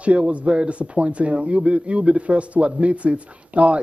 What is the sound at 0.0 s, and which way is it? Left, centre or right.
Speech, right.